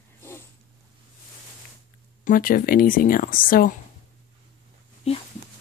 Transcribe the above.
much of anything else. So, yeah.